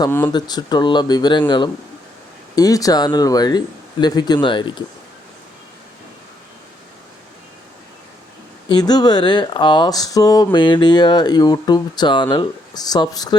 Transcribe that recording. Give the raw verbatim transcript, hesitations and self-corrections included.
സംബന്ധിച്ചിട്ടുള്ള വിവരങ്ങളും ഈ ചാനൽ വഴി ലഭിക്കുന്നതായിരിക്കും. ഇതുവരെ Astro Media YouTube channel subscribe.